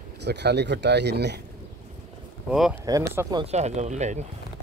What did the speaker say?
यसो खाली खुट्टा हिँड्ने हो, हेर्न सक्नुहुन्छ हजुरहरूले होइन।